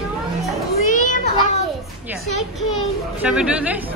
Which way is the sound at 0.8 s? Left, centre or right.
Centre.